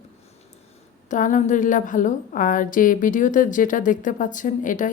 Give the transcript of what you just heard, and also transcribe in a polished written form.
তো আলহামদুলিল্লাহ ভালো। আর যে ভিডিওতে যেটা দেখতে পাচ্ছেন এটা